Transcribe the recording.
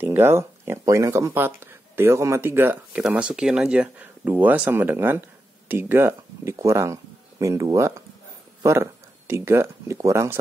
Tinggal yang poin yang keempat, 3,3 kita masukin aja. 2 sama dengan 3 dikurang min 2 per 3 dikurang.